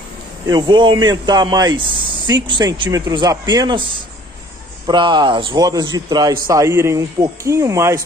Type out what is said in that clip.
Eu vou aumentar mais 5 centímetros apenas para as rodas de trás saírem um pouquinho mais.